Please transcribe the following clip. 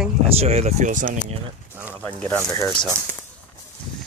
I'll show you the fuel sending unit. I don't know if I can get under here, so.